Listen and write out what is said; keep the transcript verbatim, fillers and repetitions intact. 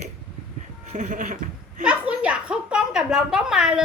ถ้าคุณอยากเข้ากล้องกับเราก็มาเลย